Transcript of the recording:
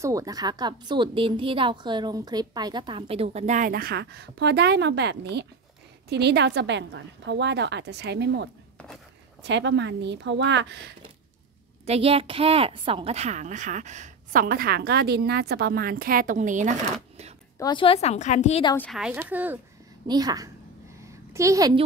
สูตรนะคะ กับสูตรดินที่เราเคยลงคลิปไปก็ตามไปดูกันได้นะคะ พอได้มาแบบนี้ ทีนี้เราจะแบ่งก่อน เพราะว่าเราอาจจะใช้ไม่หมด ใช้ประมาณนี้ เพราะว่า จะแยกแค่2กระถางนะคะ2กระถางก็ดินน่าจะประมาณแค่ตรงนี้นะคะ ตัวช่วยสำคัญที่เราใช้ก็คือนี่ค่ะ ที่เห็นอยู่